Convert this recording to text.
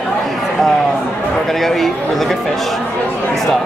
We're gonna go eat really good fish and stuff.